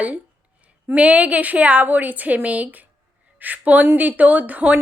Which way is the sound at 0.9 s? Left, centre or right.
Right.